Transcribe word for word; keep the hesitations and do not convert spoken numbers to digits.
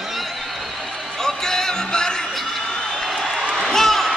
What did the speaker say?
Okay, everybody. One.